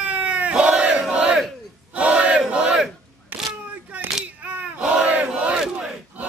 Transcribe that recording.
Hoe, hoe, hoe, hoe. Holo i ka iʻa. Hoe, hoe.